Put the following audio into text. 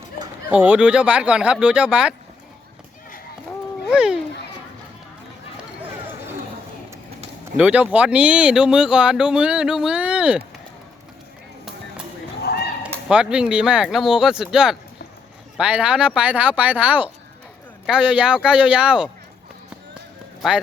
โอ้โห ดูเจ้าบาสก่อนครับ ดูเจ้าบาส โอ้ย ดูเจ้าพอดนี้ ดูมือก่อน ดูมือ ดูมือ พอดวิ่งดีมากนโมก็สุดยอด ปลายเท้านะ ปลายเท้า ปลายเท้า ก้าวยาวๆ ก้าวยาวๆ ปลาย